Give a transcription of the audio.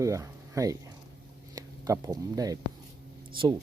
พื่อให้ กับผมได้ สู้